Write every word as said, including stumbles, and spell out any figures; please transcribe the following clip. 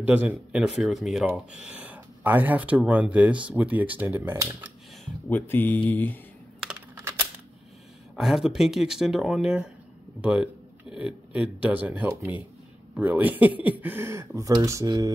It doesn't interfere with me at all. I have to run this with the extended mag. With the, I have the pinky extender on there, but it, it doesn't help me really. Versus.